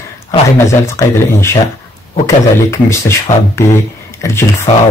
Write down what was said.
راهي ما زالت قيد الإنشاء، وكذلك مستشفى بالجلفة.